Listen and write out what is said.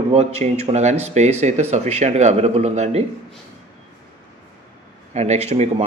Work చేయించుకున్నా కానీ space అయితే సఫిషియెంట్గా అవైలబుల్ ఉందండి. అండ్ నెక్స్ట్ మీకు.